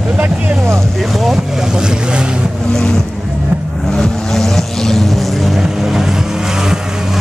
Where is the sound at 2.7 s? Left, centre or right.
Centre.